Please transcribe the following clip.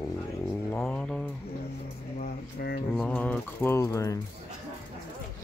Lot of clothing.